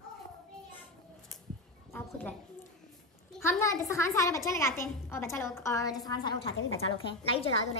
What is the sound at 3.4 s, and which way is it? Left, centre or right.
A child's voice, centre.